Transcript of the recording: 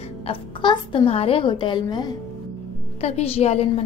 Of course तुम्हारे hotel में। तभी जियालिन।